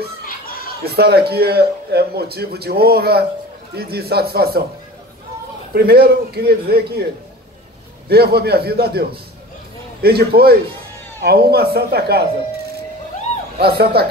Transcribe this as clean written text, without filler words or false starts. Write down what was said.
Estar aqui é motivo de honra e de satisfação. Primeiro, queria dizer que devo a minha vida a Deus. E depois, a uma Santa Casa. A Santa